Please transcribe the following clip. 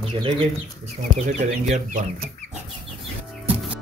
चले गए, इसको ऊपर से करेंगे अब बंद।